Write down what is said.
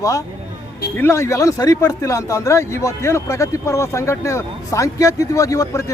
ಇಲ್ಲ, ಇವೆಲ್ಲನೂ ಸರಿಪಡಿಸ್ತಿಲ್ಲ ಅಂತ ಅಂದರೆ ಇವತ್ತೇನು ಪ್ರಗತಿಪರ ಸಂಘಟನೆ ಸಾಂಕೇತಿಕವಾಗಿ ಇವತ್ತು.